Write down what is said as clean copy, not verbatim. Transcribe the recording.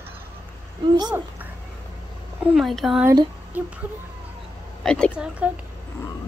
Let me see. Oh my god. You put it. I think Is that good?